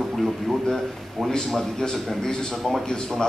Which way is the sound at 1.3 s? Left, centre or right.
Centre.